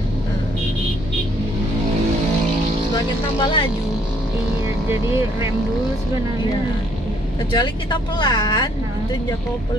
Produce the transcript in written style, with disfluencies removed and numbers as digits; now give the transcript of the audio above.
Nah, semakin tambah laju. Iya, jadi rem dulu sebenarnya. Iya. Kecuali kita pelan, itu ja kopling.